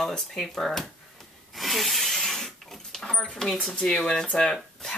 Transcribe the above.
All this paper. It's just hard for me to do when it's a